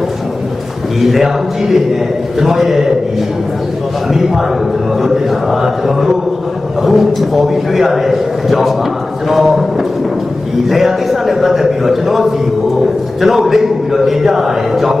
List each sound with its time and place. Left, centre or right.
1.0 s a man's voice: centre
4.1 s a man's voice: centre
5.0 s chant: centre
6.8 s a man's voice: centre
10.7 s a man's voice: centre